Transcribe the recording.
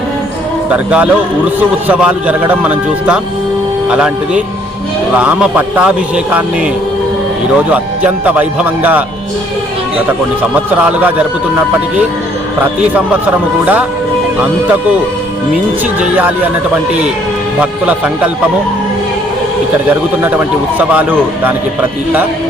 దర్గాలో ఉరుసు ఉత్సవాలు జరగడం మనం చూస్తాం. అలాంటిది రామ పట్టాభిషేకాన్ని ఈరోజు అత్యంత వైభవంగా గత కొన్ని సంవత్సరాలుగా జరుపుతున్నప్పటికీ ప్రతి సంవత్సరము కూడా అంతకు మించి చేయాలి అన్నటువంటి భక్తుల సంకల్పము, ఇక్కడ జరుగుతున్నటువంటి ఉత్సవాలు దానికి ప్రతీక.